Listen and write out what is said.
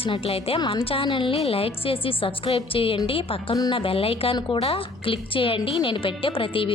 నచ్చినట్లయితే మన ఛానల్ని లైక్ చేసి సబ్స్క్రైబ్ చేయండి. పక్కనున్న బెల్ ఐకాన్ కూడా క్లిక్ చేయండి. నేను పెట్టే ప్రతి